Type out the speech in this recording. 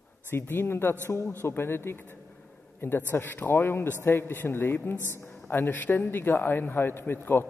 Sie dienen dazu, so Benedikt, in der Zerstreuung des täglichen Lebens eine ständige Einheit mit Gott.